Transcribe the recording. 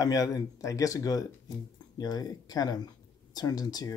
I mean, I guess it goes, you know, it kind of turns into